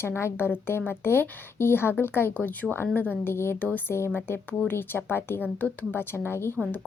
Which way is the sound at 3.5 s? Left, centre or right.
Left.